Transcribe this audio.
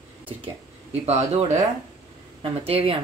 வச்சுருக்கேன். இப்போ அதோட நம்ம தேவையான